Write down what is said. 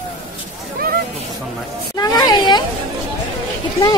कितना है ये? कितना है?